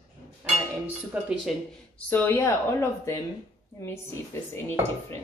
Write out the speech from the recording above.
I am super patient. So yeah, all of them. Let me see if there's any difference.